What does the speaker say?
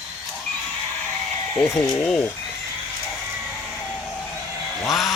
โอ้โห ว้า